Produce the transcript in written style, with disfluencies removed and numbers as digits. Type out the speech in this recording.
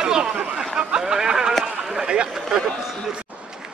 早っ。